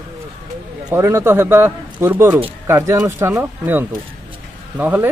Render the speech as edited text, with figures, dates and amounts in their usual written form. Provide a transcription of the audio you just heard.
ପରିଣତ ହେବା ପୂର୍ବରୁ କାର୍ଯ୍ୟାନୁଷ୍ଠାନ ନିଅନ୍ତୁ, ନହେଲେ।